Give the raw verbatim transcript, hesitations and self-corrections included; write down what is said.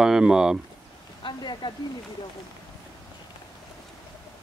Palma. An der Gardine wiederum.